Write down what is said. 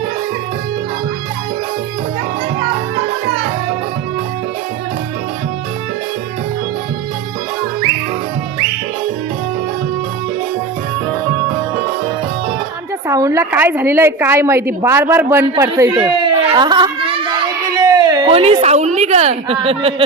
आमच्या साऊंडला काय झालेलं आहे काय माहिती, बार बार बंद पडतोय तो. आहा. कोणी साऊंड नाही का?